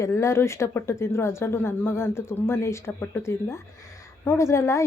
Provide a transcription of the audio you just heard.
ಎಲ್ಲರೂ ಇಷ್ಟಪಟ್ಟು ತಿಂದರು. ಅದರಲ್ಲೂ ನನ್ನ ಮಗ ಅಂತೂ ತುಂಬಾ ಇಷ್ಟಪಟ್ಟು ತಿಂದ. ನೋಡಿದ್ರಲ್ಲ.